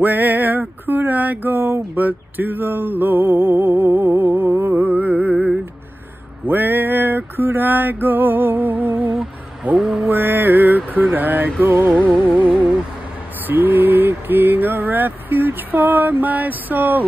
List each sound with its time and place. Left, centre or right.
0.0 s a sound: right
4.6 s music: right
4.9 s music: right
6.4 s male singing: right
9.8 s mantra: centre
10.0 s mantra: right
10.9 s a sound: right